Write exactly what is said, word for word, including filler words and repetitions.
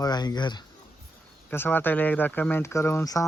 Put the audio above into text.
बघा हे घर कसं वाटायला, एकदा कमेंट करून सांग.